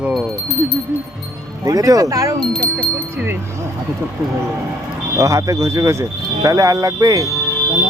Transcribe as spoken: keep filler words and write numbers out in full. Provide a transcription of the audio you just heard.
দেখেছো? দারুণ চকচক করছে বেশ। হাতে চকচক হয়ে যাবে। ও হাতে ঘষে ঘষে। তাহলে আর লাগবে? তাহলে।